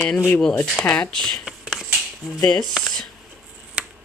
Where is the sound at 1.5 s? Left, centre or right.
Centre.